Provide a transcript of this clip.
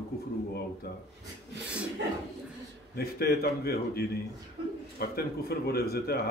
Kufru u auta. Nechte je tam 2 hodiny, pak ten kufr otevřete a